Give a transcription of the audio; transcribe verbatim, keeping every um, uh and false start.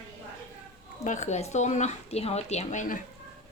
บะเขือส้มเนาะ ตี้เฮาเตรียมไว้เนาะ